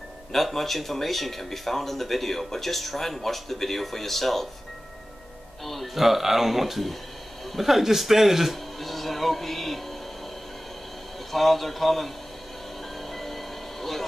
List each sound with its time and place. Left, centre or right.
0.3 s speech: centre
5.7 s speech: centre
11.3 s speech: centre
13.1 s a sound: centre